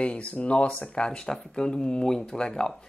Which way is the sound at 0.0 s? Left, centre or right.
Left.